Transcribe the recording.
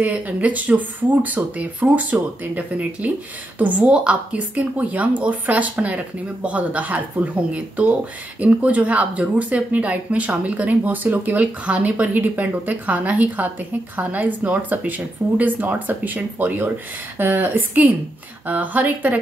Enrich जो foods होते हैं, फ्रूट्स जो होते हैं डेफिनेटली, तो वो आपकी स्किन को यंग और फ्रेश बनाए रखने में बहुत ज़्यादा हेल्पफुल होंगे। तो इनको जो है आप ज़रूर से अपनी डाइट में शामिल करें। बहुत से लोग केवल खाने पर ही डिपेंड होते हैं, खाना ही खाते हैं। खाना is not sufficient, food is not sufficient for your skin. हर एक तरह।